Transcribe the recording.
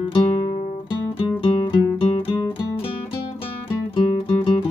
(no speech)